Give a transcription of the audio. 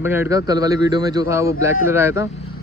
Light का कल वाली वीडियो में जो था वो ब्लैक कलर आया था।